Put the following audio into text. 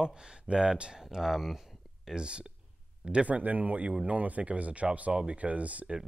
That is different than what you would normally think of as a chop saw because it